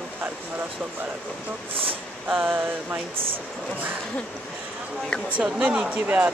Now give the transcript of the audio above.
ვთარგმნო რას ვლაპარაკობ, რომ მაინც იცოდნენ იგივე.